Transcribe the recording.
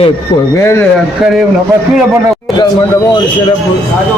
வேறு அக்கறை கீழே பண்ண மண்டபம் ஒரு சிறப்பு.